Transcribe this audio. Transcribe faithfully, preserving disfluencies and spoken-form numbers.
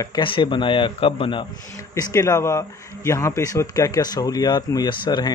कैसे बनाया, कब बना। इसके अलावा यहाँ पे इस वक्त क्या क्या सहूलियात मुयस्सर हैं।